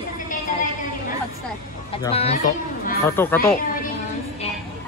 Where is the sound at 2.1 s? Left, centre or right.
Centre.